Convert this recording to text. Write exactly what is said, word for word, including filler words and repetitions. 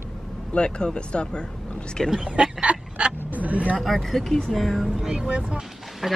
Let COVID stop her. I'm just kidding. We got our cookies now. I got